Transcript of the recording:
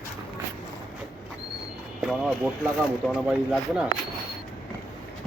যখন আবার বোট লাগাবো তখন আবার এই লাগবে না।